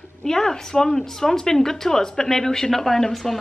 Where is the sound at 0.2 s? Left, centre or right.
Centre.